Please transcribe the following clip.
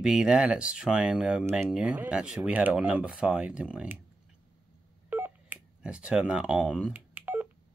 Be there. Let's try and go menu. Actually, we had it on number 5, didn't we? Let's turn that on.